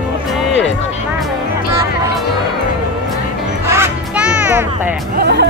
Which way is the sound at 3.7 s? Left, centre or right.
Centre.